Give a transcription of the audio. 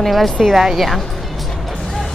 Universidad ya.